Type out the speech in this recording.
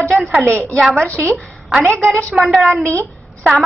झाले. यावर्षी अनेक गणेश मंडळांनी.